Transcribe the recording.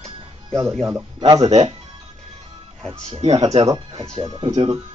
4ヤード、4ヤード。合わせて。 8ヤード。今8ヤード。 8ヤード。 8ヤード。